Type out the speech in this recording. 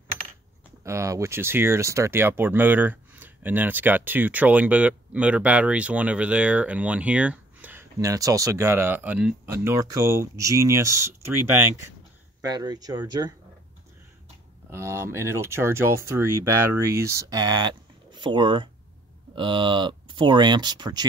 which is here to start the outboard motor. And then it's got two trolling motor batteries, one over there and one here. And then it's also got a Norco Genius 3-bank battery charger. And it'll charge all three batteries at 4 amps per